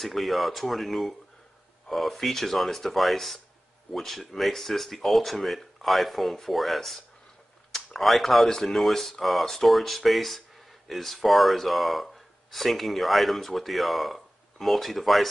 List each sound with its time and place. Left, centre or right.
0.0 s speech: centre